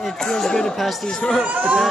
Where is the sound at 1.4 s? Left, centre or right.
Right.